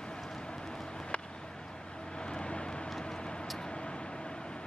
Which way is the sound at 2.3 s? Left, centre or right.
Left.